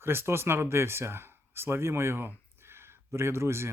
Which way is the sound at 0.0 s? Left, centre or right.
Right.